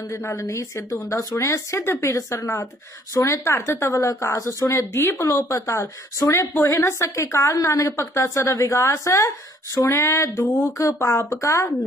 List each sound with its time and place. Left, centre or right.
0.1 s speech: left
5.3 s speech: left
6.5 s a sound: left
6.9 s speech: left
9.8 s a sound: left
10.8 s speech: left